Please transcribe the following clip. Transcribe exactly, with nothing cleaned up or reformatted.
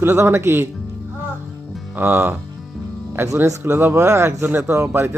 স্কুলে যাবে নাকি? হ্যাঁ, একজন স্কুলে যাবে, একজনে তো বাড়িতে।